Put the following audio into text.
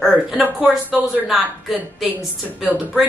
earth. And of course, those are not good things to build a bridge.